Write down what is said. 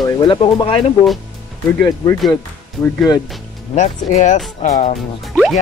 Okay, wala pa kumakain ng buo. We're good, we're good, we're good. Next is